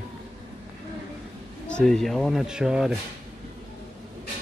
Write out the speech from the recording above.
Sehe ich auch nicht, schade.